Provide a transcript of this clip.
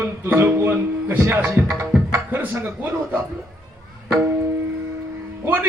तुझं कोण, कसे असे? खरं सांगा, कोण होत आपलं? कोणी?